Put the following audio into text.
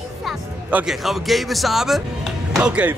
Oké, gaan we gamen samen? Oké,